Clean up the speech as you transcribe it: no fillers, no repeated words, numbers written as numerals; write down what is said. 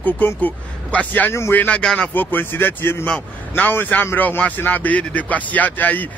Konko kwasia nwom wei na Ghanafoɔ consider tie bi ma wo na wo nsa mmerɛ wo ho ase na abɛyɛ dede kwasia ayi.